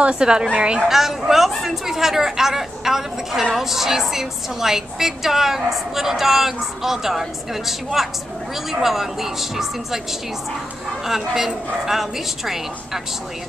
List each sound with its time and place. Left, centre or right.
0.0 s a woman's voice: right
0.8 s a woman's voice: centre
11.1 s a woman's voice: centre